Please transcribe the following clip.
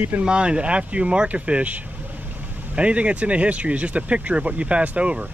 Keep in mind that after you mark a fish, anything that's in the history is just a picture of what you passed over.